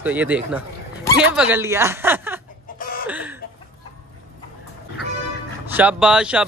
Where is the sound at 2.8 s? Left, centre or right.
Left.